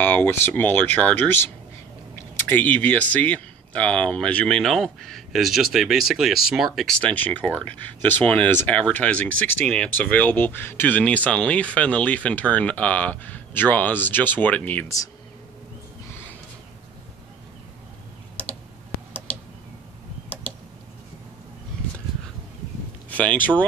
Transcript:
With smaller chargers. A EVSE, as you may know, is just basically a smart extension cord. This one is advertising 16 amps available to the Nissan Leaf, and the Leaf in turn draws just what it needs. Thanks for watching.